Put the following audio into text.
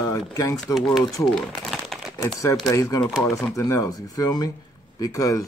Gangsta World Tour, except that he's gonna call it something else. You feel me? Because